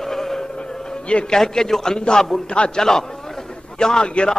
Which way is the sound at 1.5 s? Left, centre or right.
Centre.